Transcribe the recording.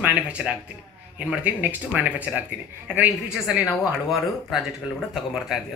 Manufacture ಆಗ್ತೀನಿ. ಏನು ಮಾಡ್ತೀನಿ? ನೆಕ್ಸ್ಟ್ ಮ್ಯಾನುಫ್ಯಾಕ್ಚರ್ ಆಗ್ತೀನಿ. ಯಾಕಂದರೆ ಇನ್ ಫ್ಯೂಚರ್ಸಲ್ಲಿ ನಾವು ಹಲವಾರು ಪ್ರಾಜೆಕ್ಟ್ಗಳು ಕೂಡ ತೊಗೊಂಬರ್ತಾ ಇದ್ವಿ.